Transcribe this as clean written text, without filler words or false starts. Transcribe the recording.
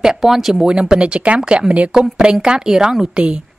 ពាក់ព័ន្ធជាមួយនឹងពាណិជ្ជកម្មគមនាគមន៍ប្រេងកាតអ៊ីរ៉ង់នោះទេ។